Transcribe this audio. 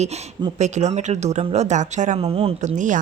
30 కిలోమీటర్ల దూరంలో ద్రాక్షారామము ఉంటుంది.